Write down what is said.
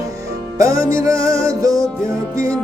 밤이라도 별빛.